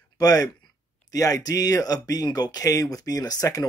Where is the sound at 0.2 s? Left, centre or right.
Left.